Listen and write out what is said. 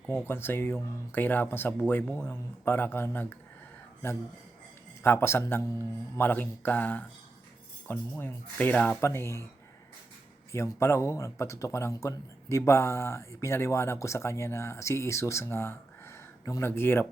Kumukuan sa'yo yung kahirapan sa buhay mo, yung para kang nagpapasan ng malaking kon mo, yung kahirapan eh. Yan pala oh, nagpatotoo ka ng kon. Di ba pinaliwanag ko sa kanya na si Jesus nga nung naghirap.